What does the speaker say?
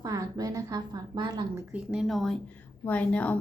ฝากด้วยนะคะ ฝากบ้านหลังเล็กๆน้อยๆไว้ในอ้อม